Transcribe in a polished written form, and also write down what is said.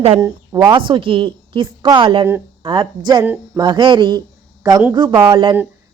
தன், வாசுகி, கிஸ்காலன், அப்ஜன், மகரி, கங்குபாலன்.